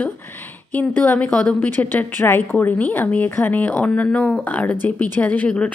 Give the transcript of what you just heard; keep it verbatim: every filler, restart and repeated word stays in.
কিন্তু আমি কদম পিঠেটা ট্রাই করিনি। আমি এখানে অন্যান্য আর যে পিঠে আছে সেগুলো।